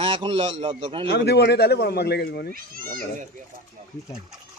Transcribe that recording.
হ্যাঁ, এখন দরকার নেই। আমি দিব নি তাহলে, বড় মাগ লেগে দিব নি। ঠিক আছে।